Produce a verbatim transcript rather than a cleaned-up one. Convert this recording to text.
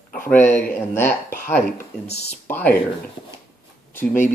Craig and that pipe inspired to maybe